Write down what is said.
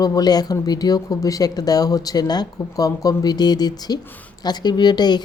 বলে এখন ভিডিও খুব বেশি একটা দেওয়া হচ্ছে না, খুব কম কম ভিডিও দিচ্ছি। আজকের ভিডিওটা।